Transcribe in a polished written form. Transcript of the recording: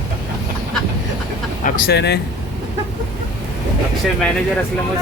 अक्षय manager असल्यामुळे.